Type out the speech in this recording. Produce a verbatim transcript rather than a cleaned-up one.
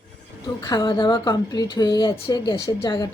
তো খাওয়া দাওয়া কমপ্লিট হয়ে গেছে, গ্যাসের জায়গাটা।